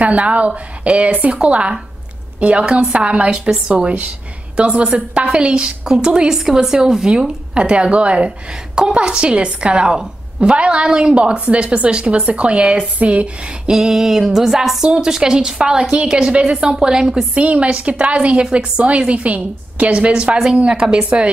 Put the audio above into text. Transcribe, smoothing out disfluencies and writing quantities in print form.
canal circular e alcançar mais pessoas. Então, se você tá feliz com tudo isso que você ouviu até agora, compartilha esse canal. Vai lá no inbox das pessoas que você conhece e dos assuntos que a gente fala aqui, que às vezes são polêmicos sim, mas que trazem reflexões, enfim, que às vezes fazem a cabeça